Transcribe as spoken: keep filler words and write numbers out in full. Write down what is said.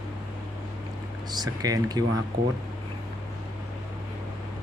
สแกน คิว อาร์ Code.